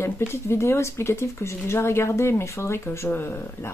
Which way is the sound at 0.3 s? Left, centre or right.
Left.